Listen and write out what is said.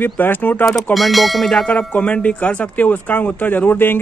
भी प्रश्न उठा तो कमेंट बॉक्स में जाकर आप कमेंट भी कर सकते हो, उसका हम उत्तर जरूर देंगे।